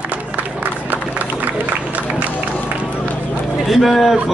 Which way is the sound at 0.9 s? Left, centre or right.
Right.